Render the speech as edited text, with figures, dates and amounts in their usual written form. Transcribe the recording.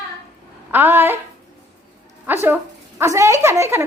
আয়, আসো আসো, এইখানে এইখানে।